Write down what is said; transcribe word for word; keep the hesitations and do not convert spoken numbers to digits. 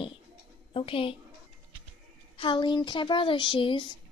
Okay. Howleen, can I borrow those shoes?